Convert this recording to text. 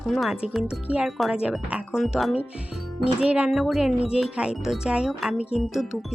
এখনও আছে, কিন্তু কী আর করা যাবে, এখন তো আমি নিজেই রান্না করি আর নিজেই খাই। তো যাই হোক, আমি কিন্তু দু পিস।